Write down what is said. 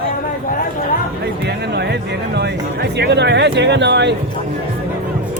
ให้เสียงกันหน่อยให้เสียงกันหน่อย ให้เสียงกันหน่อยให้เสียงกันหน่อย